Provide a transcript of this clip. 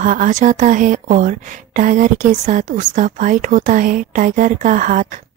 आ जाता है और टाइगर के साथ उसका फाइट होता है। टाइगर का हाथ।